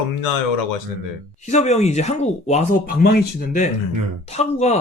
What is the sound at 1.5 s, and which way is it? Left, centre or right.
Speech, left.